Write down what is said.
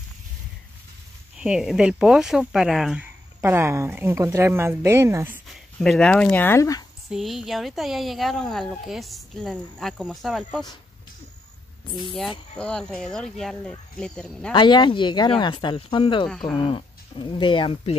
Del pozo para encontrar más venas, ¿verdad, doña Alba? Sí, y ahorita ya llegaron a lo que es, a como estaba el pozo. Y ya todo alrededor ya le terminaron. Allá llegaron hasta el fondo de ampliación.